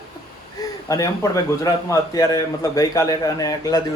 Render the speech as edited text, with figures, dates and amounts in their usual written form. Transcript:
અને એમ પણ ભાઈ ગુજરાતમાં અત્યારે મતલબ ગઈકાલે અને આગલા દિવસે.